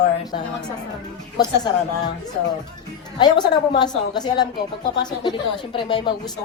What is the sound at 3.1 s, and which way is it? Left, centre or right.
A woman's voice, centre.